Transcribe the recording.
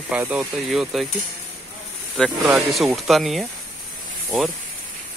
फ़ायदा होता है ये होता है कि ट्रैक्टर आगे से उठता नहीं है और।